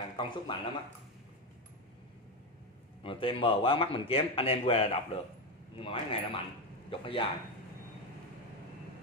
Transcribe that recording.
Công suất mạnh lắm á. Mà tem mờ quá mắt mình kém, anh em về là đọc được. Nhưng mà máy này nó mạnh, trục nó dài.